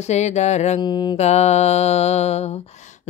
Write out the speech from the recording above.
Ranga.